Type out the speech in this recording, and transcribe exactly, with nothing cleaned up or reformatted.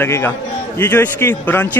लगेगा। ये जो इसकी ब्रांच।